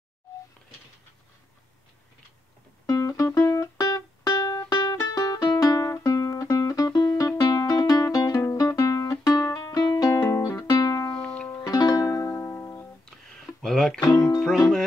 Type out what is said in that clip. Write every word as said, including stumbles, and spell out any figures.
Well, I come from